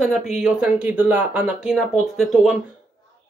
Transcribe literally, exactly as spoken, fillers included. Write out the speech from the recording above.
Piosenki dla Anakina pod tytułem.